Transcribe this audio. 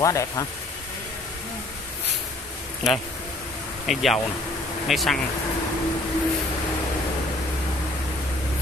Quá đẹp hả? Đây, máy dầu nè, máy xăng.